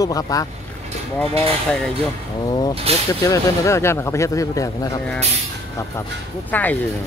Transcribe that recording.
บ่ครับป๋า บ่ ใส่ได้อยู่ โอ้ เก็บไว้เพิ่นเด้อ ย่านเขาไปเฮ็ดตัวที่แดงนะครับ แม่น ครับ ครับ ผู้ชายอยู่